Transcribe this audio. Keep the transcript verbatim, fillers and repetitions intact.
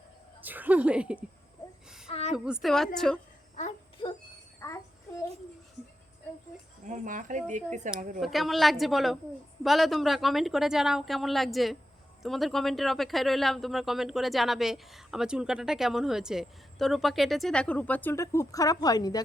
চুল নেই, তো বুঝতে পারছো। আমার মা খালি দেখতেছে আমাকে। তো কেমন লাগছে বলো, বলো তোমরা কমেন্ট করে জানাও কেমন লাগছে। তোমাদের কমেন্টের অপেক্ষায় রইলাম, তোমরা কমেন্ট করে জানাবে আমার চুল কাটাটা কেমন হয়েছে। তো রূপা কেটেছে, দেখো রূপার চুলটা খুব খারাপ হয়নি, দেখো।